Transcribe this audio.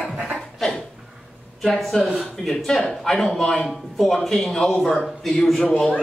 Hey, Jack says, for your tip, I don't mind forking over the usual.